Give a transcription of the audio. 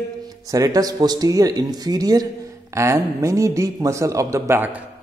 serratus posterior inferior and many deep muscle of the back.